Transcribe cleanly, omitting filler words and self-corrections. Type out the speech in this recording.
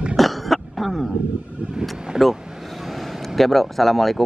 Aduh. Oke bro, assalamualaikum.